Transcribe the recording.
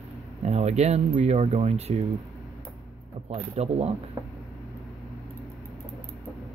Now again, we are going to apply the double lock.